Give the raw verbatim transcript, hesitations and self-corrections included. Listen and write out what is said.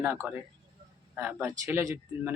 করে বা ছেলে যদি মানে।